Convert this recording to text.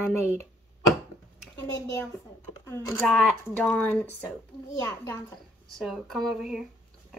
I made. And then Dale soap. Got Dawn soap. Yeah, Dawn soap. So come over here.